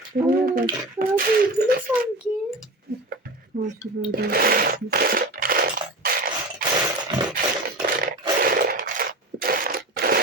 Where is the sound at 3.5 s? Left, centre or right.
Right.